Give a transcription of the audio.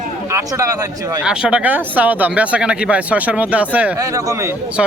800 টাকা থাকছে ভাই। 800 টাকা চাওয়া দাম। বেচা কেনা কি ভাই 600-র মধ্যে আছে? এইরকমই।